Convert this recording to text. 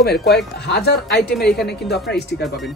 কয়েক হাজার আইটেমের এখানে কিন্তু আপনারা স্টিকার পাবেন।